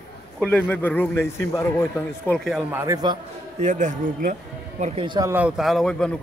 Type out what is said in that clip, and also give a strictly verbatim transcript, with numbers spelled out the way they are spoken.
Kulley mayba roogna isinba aragoytan iskoolkii Almacrifa iyo dheh roogna. Marka insha Allahu tacaala way banu.